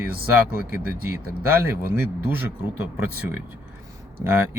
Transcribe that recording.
Заклики до дій і так далі, вони дуже круто працюють.